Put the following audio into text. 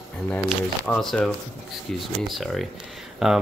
And then there's also, excuse me, sorry.